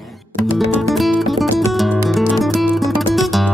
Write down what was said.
(no speech)